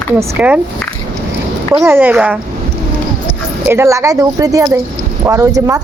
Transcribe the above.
মুস্কান কোথায় যাইবা? এটা লাগাই দে, উপরে দিয়া দে। আর ওই যে মাথা।